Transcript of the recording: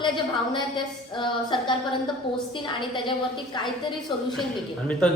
ज्या भावना आहेत त्या सरकारपर्यंत पोहोचतील आणि त्याच्यावरती काहीतरी सोल्युशन निघेल. आणि मित्रांनो.